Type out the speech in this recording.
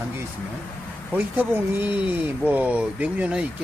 잠겨 있으면 거기 히터봉이 뭐 내구연한이.